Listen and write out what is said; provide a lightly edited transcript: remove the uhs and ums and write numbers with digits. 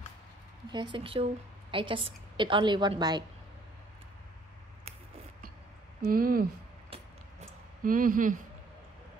Okay, thank you. I just eat only one bite.